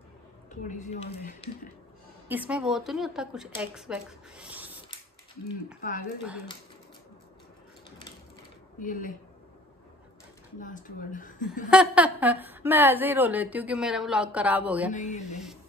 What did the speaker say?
थोड़ी सी और है। इसमें वो तो नहीं होता कुछ एक्स वैक्स? पागल है क्या? ये ले लास्ट वर्ड। मैं ऐसे ही रो लेती हूँ कि मेरा व्लॉग खराब हो गया। नहीं, ये ले।